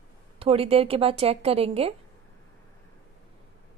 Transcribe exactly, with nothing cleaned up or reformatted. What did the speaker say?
थोड़ी देर के बाद चेक करेंगे।